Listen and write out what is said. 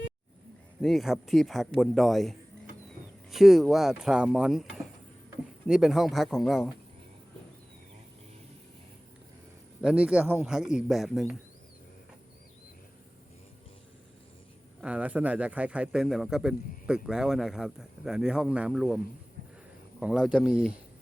นี่ครับที่พักบนดอย ชื่อว่าทรามอน นี่เป็นห้องพักของเรา และนี่ก็ห้องพักอีกแบบหนึ่งลักษณะจะคล้ายๆเต็นท์แต่มันก็เป็นตึกแล้วนะครับ แต่อันนี้ห้องน้ำรวมของเราจะมี